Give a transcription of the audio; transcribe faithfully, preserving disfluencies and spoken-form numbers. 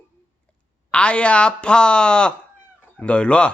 아야, 아파. 너 일로와.